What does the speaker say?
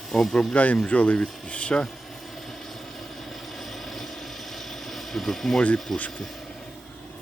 Обробляємо бджоли від кліща при допомозі пушки.